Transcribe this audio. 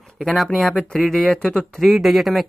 लेकिन आपने यहाँ पे 3 डिजिट थे तो 3 डिजिट में।